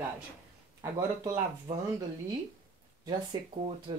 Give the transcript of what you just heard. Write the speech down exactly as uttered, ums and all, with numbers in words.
Agora eu tô lavando ali, já secou outra.